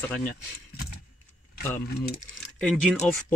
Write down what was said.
Sa kanya. Engine off po.